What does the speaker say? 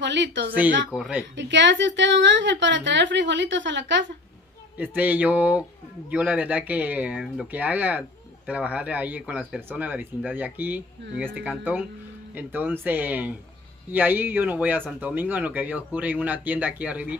Frijolitos, ¿verdad? Sí, correcto. ¿Y qué hace usted, don Ángel, para traer frijolitos a la casa? Yo la verdad que lo que haga, trabajar ahí con las personas, la vecindad de aquí, en este cantón. Entonces, y ahí yo no voy a Santo Domingo, en lo que ocurre en una tienda aquí arriba.